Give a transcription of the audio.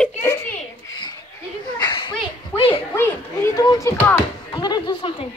Scared me. Did you guys wait, wait, wait, please don't take off. I'm gonna do something.